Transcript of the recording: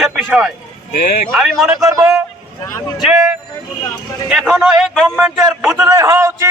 বিষয়। আমি মনে করব যে এখনো এই গভর্নমেন্টের বোধোদয় হওয়া উচিত।